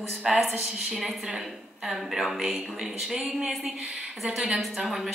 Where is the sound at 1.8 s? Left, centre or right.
Centre.